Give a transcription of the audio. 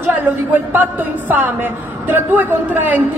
Di quel patto infame tra due contraenti.